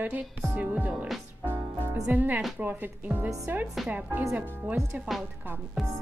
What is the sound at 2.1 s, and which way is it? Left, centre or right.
Speech, right.